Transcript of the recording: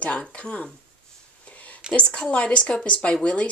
.com. This kaleidoscope is by Willie